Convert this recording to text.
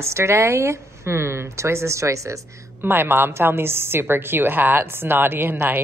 Yesterday? Choices, choices. My mom found these super cute hats, naughty and nice.